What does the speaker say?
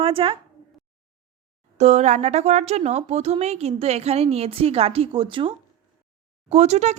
যাক। তো রান্নাটা করার জন্য প্রথমেই কিন্তু এখানে নিয়েছি গাঠি কচু। কচুটা।